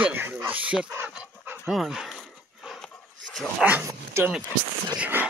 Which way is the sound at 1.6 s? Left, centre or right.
Centre.